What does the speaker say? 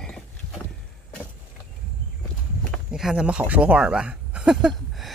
你看咱们好说话吧。